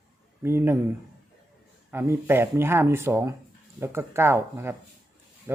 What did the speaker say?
มี1มี8มี5มี2แล้วก็9นะครับ